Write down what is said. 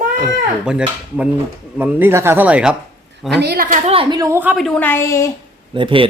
โอ้โหบรรยากมันนี่ราคาเท่าไหร่ครับ อันนี้ราคาเท่าไหร่ไม่รู้เข้าไปดูใน ในเพจ